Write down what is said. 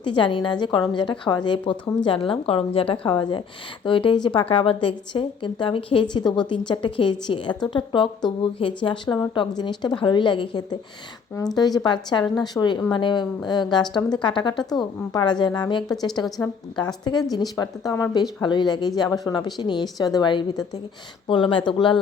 জানি না যে করমজাটা খাওয়া যায়, প্রথম জানলাম করমজাটা খাওয়া যায়। তো এটাই যে পাকা আবার দেখছে, কিন্তু আমি খেয়েছি, তবুও 3-4টে খেয়েছি, এতটা টক তবুও খেয়েছি। আসলে আমার টক জিনিসটা ভালোই লাগে খেতে। তো এই যে পারছে আর না শরীর মানে গাছটার মধ্যে কাটা কাটা তো পারা যায় না। আমি একবার চেষ্টা করছিলাম গাছ থেকে জিনিস পাড়তে, তো আমার বেশ ভালোই লাগে। যে আবার সোনা পিসি নিয়ে এসছে ওদের বাড়ির ভিতর থেকে, বললাম এতগুলো।